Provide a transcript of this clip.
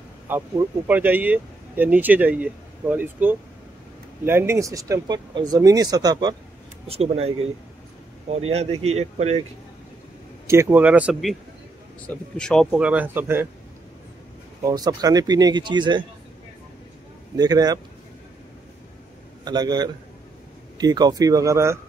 आप ऊपर जाइए या नीचे जाइए, मगर इसको लैंडिंग सिस्टम पर और ज़मीनी सतह पर उसको बनाई गई। और यहाँ देखिए एक पर एक केक वगैरह सब भी, सब की शॉप वगैरह सब हैं और सब खाने पीने की चीज़ है। देख रहे हैं आप, अलग अलग टी कॉफ़ी वगैरह।